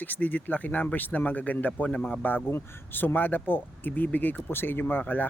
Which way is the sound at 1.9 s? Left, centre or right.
Centre.